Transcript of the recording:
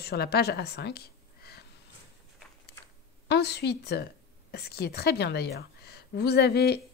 Sur la page A5. Ensuite, ce qui est très bien d'ailleurs, vous avez